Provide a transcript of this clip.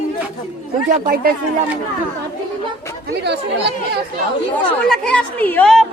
পূজা পাইতেছিলাম। আমি রসগোল্লা খেয়ে আসলাম। রসগোল্লা খেয়ে আসলি? ও।